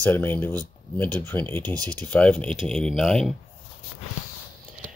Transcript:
I said, I mean, it was minted between 1865 and 1889.